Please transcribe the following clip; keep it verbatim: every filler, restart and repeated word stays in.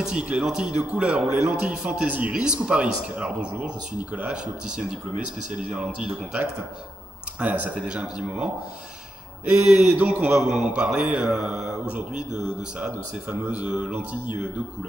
Les lentilles de couleur ou les lentilles fantaisie, risque ou pas risque? Alors bonjour, je suis Nicolas, je suis opticien diplômé spécialisé en lentilles de contact. Ah, ça fait déjà un petit moment. Et donc on va vous en parler euh, aujourd'hui de, de ça, de ces fameuses lentilles de couleur.